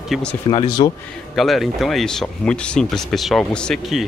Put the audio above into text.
Aqui você finalizou. Galera, então é isso, ó. Muito simples, pessoal. Você que